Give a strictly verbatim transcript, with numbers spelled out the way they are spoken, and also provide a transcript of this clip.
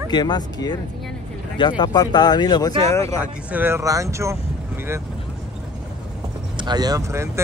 ¿Qué más quieren? Ya está apartada, miren, voy a enseñar el rancho. Aquí se ve el rancho, miren. Allá enfrente.